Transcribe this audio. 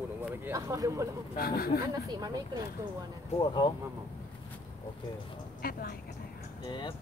หนูมาเมื่อกี้ อ๋อดูบน นั่นน่ะสิมันไม่เกรงกลัวนะ พูดกับเขา โอเค add ไลน์ก็ได้ค่ะ เจฟ